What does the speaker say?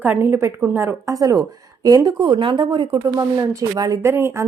కన్నీళ్లు పెట్టుకుంటున్నారు. అసలు ఎందుకు నందమూరి కుటుంబం నుంచి వాళ్ళిద్దరిని